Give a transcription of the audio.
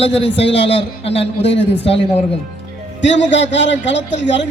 இளைஞரின் செயலாளர் அண்ணன் உதயநிதி ஸ்டாலின் அவர்கள். திமுக காரன் களத்தில் இறங்கி.